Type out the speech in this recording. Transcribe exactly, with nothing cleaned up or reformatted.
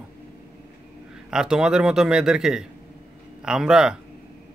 আর তোমাদের মতো মেয়েদেরকে আমরা।